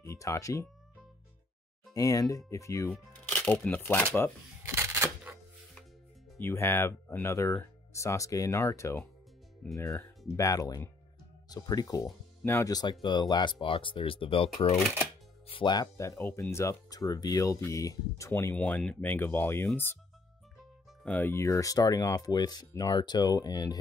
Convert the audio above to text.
Itachi. And if you open the flap up, you have another Sasuke and Naruto, and they're battling. So pretty cool. Now, just like the last box, there's the Velcro flap that opens up to reveal the 21 manga volumes. You're starting off with Naruto and